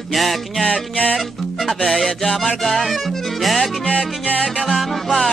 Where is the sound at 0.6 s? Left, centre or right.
Left.